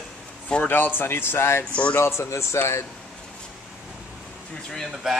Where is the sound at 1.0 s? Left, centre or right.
Left.